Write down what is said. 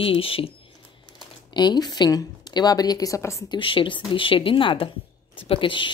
Enfim, eu abri aqui só pra sentir o cheiro, sentir cheiro de nada. Tipo aquele.